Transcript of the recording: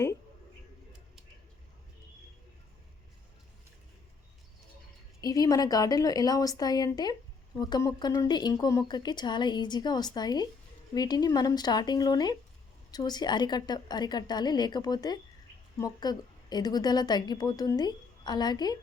ఇవి మన గార్డెన్లో ఎలా వస్తాయి అంటే ఒక మొక్క నుండి ఇంకో మొక్కకి చాలా ఈజీగా వస్తాయి. వీటిని మనం స్టార్టింగ్లోనే చూసి అరికట్టాలి, లేకపోతే మొక్క ఎదుగుదల తగ్గిపోతుంది. అలాగే.